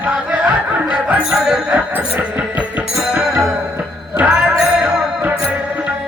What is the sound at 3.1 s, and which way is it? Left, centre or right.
Music, centre.